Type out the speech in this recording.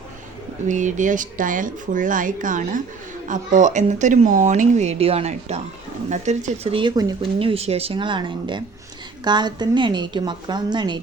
Video ഇഷ്ടമായാൽ ഫുള്ളായി കാണുക. അപ്പോൾ ഇന്നത്തെ ഒരു മോർണിംഗ് വീഡിയോ ആണ് കേട്ടോ. ഇന്നത്തെ ഒരു ചെറിയ കുഞ്ഞു കുഞ്ഞു വിശേഷങ്ങളാണ് എന്റെ. കാലത്ത് തന്നെ എണീക്കും, മക്കളൊന്നും.